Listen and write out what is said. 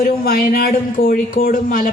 വയനാടും കോഴിക്കോടും.